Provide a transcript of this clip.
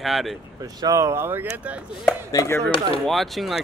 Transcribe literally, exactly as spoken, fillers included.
Had it. For sure. I'm gonna get that shit. Thank you everyone for watching. Like.